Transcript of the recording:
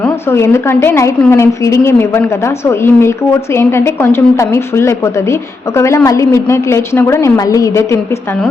So ఎందుకంటే night ఇంకా నేను ఫీడింగ్ ఏమి ఇవ్వను కదా. సో ఈ మిల్క్ ఓట్స్ ఏంటంటే కొంచెం టమ్మీ ఫుల్ అయిపోతుంది. ఒకవేళ మళ్ళీ మిడ్ నైట్ లేచినా కూడా నేను మళ్ళీ ఇదే తినిపిస్తాను.